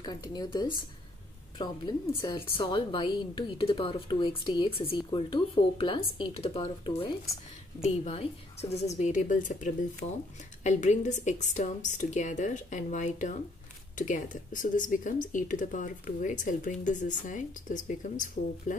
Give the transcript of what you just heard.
Continue this problem. So solve y into e to the power of 2x dx is equal to 4 plus e to the power of 2x dy. So this is variable separable form. I'll bring this x terms together and y term together. So this becomes e to the power of 2x. I'll bring this aside. So this becomes 4 plus.